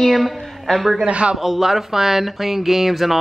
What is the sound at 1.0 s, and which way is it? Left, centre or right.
Speech, right.